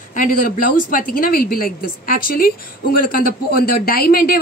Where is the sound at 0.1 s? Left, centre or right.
Left.